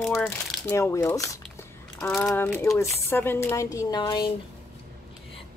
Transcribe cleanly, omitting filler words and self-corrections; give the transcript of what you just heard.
More nail wheels. It was $7.99.